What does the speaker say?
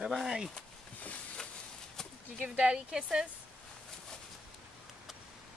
Bye-bye. Do you give Daddy kisses?